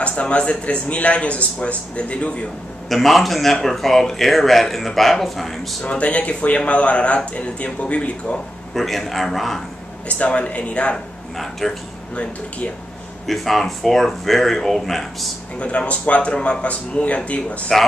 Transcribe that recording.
Hasta más de 3000 años después del diluvio. The mountain that were called Ararat in the Bible times La montaña que fue llamado Ararat en el tiempo bíblico were in Iran, estaban en Irán, not Turkey. No en Turquía. We found four very old maps, Encontramos cuatro mapas muy antiguas,